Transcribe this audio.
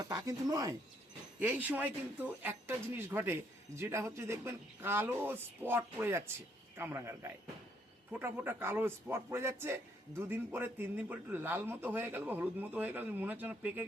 তা কিন্তু নয়। এই সময় কিন্তু একটা জিনিস ঘটে, যেটা হচ্ছে দেখবেন কালো স্পট পড়ে যাচ্ছে কামরাঙার গায়ে, ফোঁটা ফোঁটা কালো স্পট পড়ে যাচ্ছে। দুদিন পরে 3 দিন পরে একটু লাল মতো হয়ে গেল বা হলুদ মতো হয়ে গেল, মনে হচ্ছে পেকে।